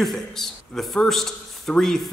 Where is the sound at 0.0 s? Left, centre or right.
Centre.